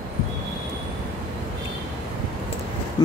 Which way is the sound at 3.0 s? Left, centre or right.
Centre.